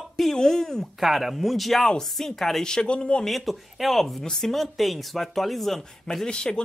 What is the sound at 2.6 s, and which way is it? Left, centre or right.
Speech, left.